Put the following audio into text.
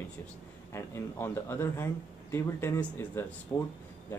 And on the other hand, table tennis is the sport that